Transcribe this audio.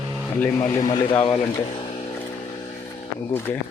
మళ్ళీ మళ్ళీ మళ్ళీ రావాలంటే ఊకే.